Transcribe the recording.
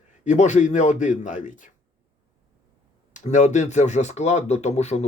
І може і не один навіть. Не один, це вже складно, тому що, ну,